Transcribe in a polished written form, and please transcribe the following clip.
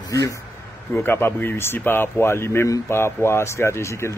Viv pou yo kapab reyisi pa rapò a li menm, pa rapò a estrateji ke l.